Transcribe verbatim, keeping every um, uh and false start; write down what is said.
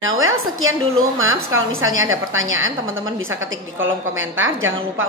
Nah, well, sekian dulu, Mams. Kalau misalnya ada pertanyaan, teman-teman bisa ketik di kolom komentar. Jangan lupa.